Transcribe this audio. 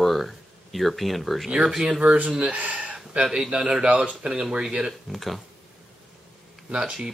European version? European version, about $800-900, depending on where you get it. Okay. Not cheap.